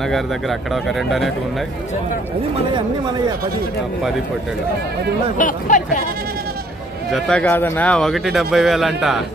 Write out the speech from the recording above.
గారి దగ్గర అక్కడ ఒక రెండు అనేటివి ఉన్నాయి. 10 పొట్టేళ్ళు. జత కాదన్నా, 1,70,000 అంట.